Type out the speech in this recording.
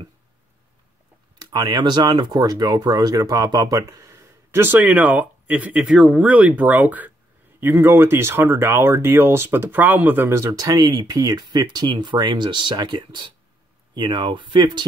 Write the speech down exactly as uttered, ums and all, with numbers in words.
On Amazon, of course, GoPro is gonna pop up, but just so you know, if, if you're really broke, you can go with these hundred dollar deals, but the problem with them is they're ten eighty p at fifteen frames a second. You know, fifteen.